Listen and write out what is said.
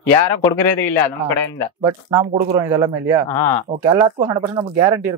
ಯಾರೋ கொடுக்கறது இல்ல நம்ம கடைಯಿಂದ. பட் நாம் கொடுக்குறோம் இதெல்லாமே இல்லையா? ஓகே, எல்லாத்துக்கும் 100% நமக்கு கேரண்டி.